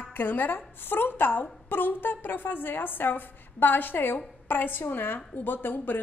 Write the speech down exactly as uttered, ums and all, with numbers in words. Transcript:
Câmera frontal pronta para eu fazer a selfie. Basta eu pressionar o botão branco.